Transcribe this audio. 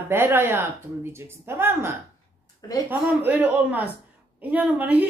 Hayatım diyeceksin, tamam mı? Evet. Tamam, öyle olmaz. İnanın bana hiç.